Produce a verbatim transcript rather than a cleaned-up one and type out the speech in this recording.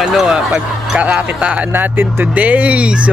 Ano, ah, pagkakakitaan natin today. So,